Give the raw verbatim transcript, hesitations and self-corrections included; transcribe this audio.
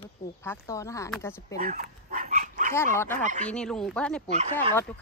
ไปปลูกผักต่อนะคะอันนี้ก็จะเป็น แครอทนะคะ ปีนี้ลุงบ้านได้ปลูกแครอทอยู่